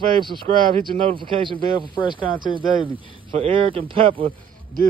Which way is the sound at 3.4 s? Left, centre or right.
Centre.